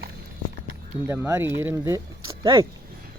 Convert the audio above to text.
இந்த மாதிரி இருந்து டேய்.